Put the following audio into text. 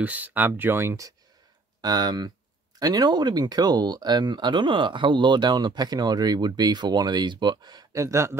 Loose ab joint. And you know what would have been cool? I don't know how low down the pecking order he would be for one of these, but that